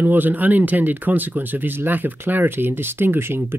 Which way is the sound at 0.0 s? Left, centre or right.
Right.